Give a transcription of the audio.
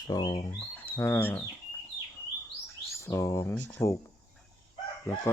25 26 แล้วก็